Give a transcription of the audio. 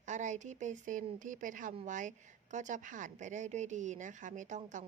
อะไรที่ไปเซ็นที่ไปทำไว้ก็จะผ่านไปได้ด้วยดีนะคะ ไม่ต้องกัง